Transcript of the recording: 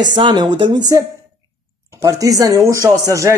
Same utakmice, Partizan je ušao sa željom.